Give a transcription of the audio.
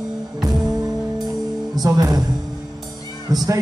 And so the state.